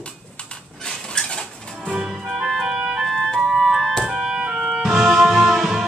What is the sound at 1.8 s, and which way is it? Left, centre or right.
Music, right.